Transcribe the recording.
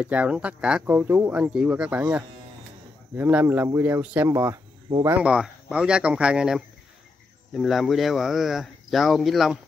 Chào đến tất cả cô chú, anh chị và các bạn nha. Thì hôm nay mình làm video xem bò, mua bán bò, báo giá công khai nha anh em. Thì mình làm video ở chợ Ôn Vĩnh Long.